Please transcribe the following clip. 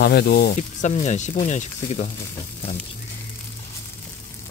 밤에도 13년, 15년씩 쓰기도 하고 그래요, 사람들이.